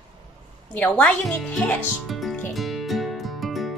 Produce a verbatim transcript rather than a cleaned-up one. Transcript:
You know, why you need hash? Okay.